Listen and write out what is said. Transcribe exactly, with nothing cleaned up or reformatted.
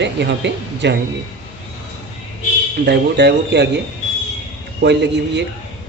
यहाँ पे जाएंगे। डायोड डायोड के आगे कॉइल लगी हुई है।